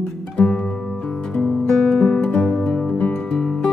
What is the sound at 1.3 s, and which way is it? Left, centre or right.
Music, centre.